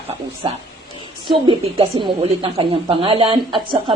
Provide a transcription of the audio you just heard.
Kausap. So, bibigkasin mo ulit ang kanyang pangalan at saka